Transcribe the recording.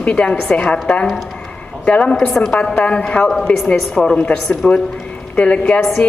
Bidang kesehatan, dalam kesempatan Health Business Forum tersebut, delegasi